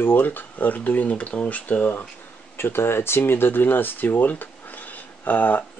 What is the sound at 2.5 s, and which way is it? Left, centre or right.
Speech, left.